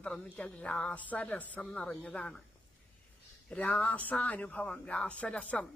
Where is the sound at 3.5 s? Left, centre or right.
Left.